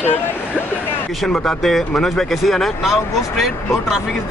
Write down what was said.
Location बताते हैं। मनोज भाई कैसे जाना है? Now go straight, no traffic is.